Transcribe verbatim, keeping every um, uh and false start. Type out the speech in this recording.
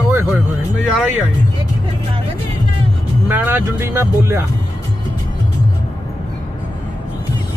ओए होए होए, नज़ारा ही आ गया। मैना जुंडी मैं बोलिया।